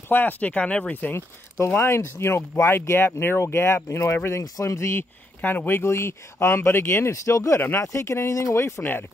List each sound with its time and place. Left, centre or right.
0.1 s speech: left
1.8 s speech: left
5.4 s speech: left